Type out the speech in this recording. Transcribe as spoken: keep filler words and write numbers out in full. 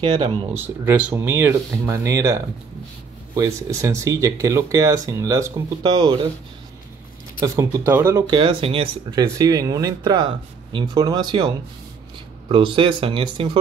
Dijéramos resumir de manera pues sencilla qué es lo que hacen las computadoras, las computadoras lo que hacen es reciben una entrada, información, procesan esta información.